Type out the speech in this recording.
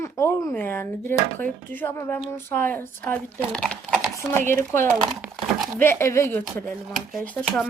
Olmuyor yani. Direkt kayıp düşüyor ama ben bunu sabitlerim. Kutusuna geri koyalım. Ve eve götürelim arkadaşlar. Şu an.